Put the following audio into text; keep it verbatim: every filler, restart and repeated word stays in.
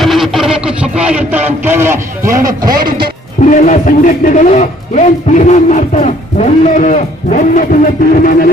ಮನೆ ಕೊಡ್ಬೇಕು, ಸುಖವಾಗಿರ್ತಾಳೆ ಅಂತ ಕೇಳಿದ್ರೆ ಎರಡು ಕೋಟಿ. ಇವೆಲ್ಲ ಸಂಘಟನೆಗಳು ಏನ್ ತೀರ್ಮಾನ ಮಾಡ್ತಾರ, ಎಲ್ಲರೂ ಒಮ್ಮತದ ತೀರ್ಮಾನ.